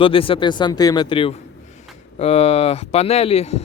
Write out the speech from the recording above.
До 10 сантиметрів панелі.